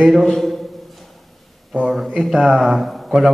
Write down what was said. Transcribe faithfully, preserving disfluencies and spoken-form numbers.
Por esta colaboración.